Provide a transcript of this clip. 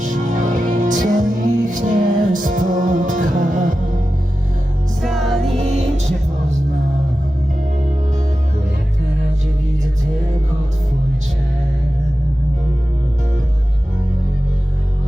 Co ich nie spotka, zanim cię poznam. Bo jak na razie widzę tylko twój cień.